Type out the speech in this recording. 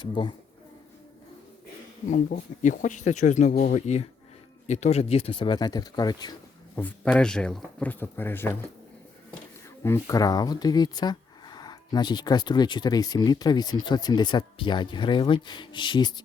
Бо і хочеться чогось нового, і теж дійсно себе, знаєте, як то кажуть, пережило. Просто пережило. Крафт, дивіться. Значить, каструля 4,7 літра, 875 гривень, 6.